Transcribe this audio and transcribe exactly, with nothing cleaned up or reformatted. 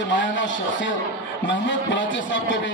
मायाना शख्सियत महमूद प्राचे साहब को भी।